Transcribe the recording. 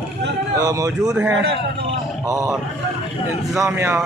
मौजूद हैं और इंतज़ामिया।